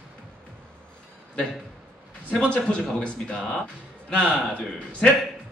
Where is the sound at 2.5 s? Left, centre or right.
Centre.